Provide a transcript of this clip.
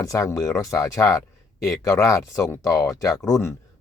สร้างเมืองรักษาชาติ เอกราชส่งต่อจากรุ่น